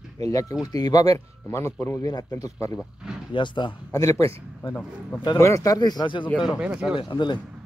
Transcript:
El día que guste. Y va a ver, nomás nos ponemos bien atentos para arriba. Ya está. Ándele pues. Bueno, don Pedro. Buenas tardes. Gracias, don Pedro. Dale, ándele.